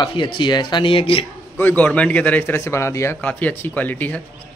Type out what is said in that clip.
काफ़ी अच्छी है, ऐसा नहीं है कि कोई गवर्नमेंट की तरह इस तरह से बना दिया है, काफ़ी अच्छी क्वालिटी है।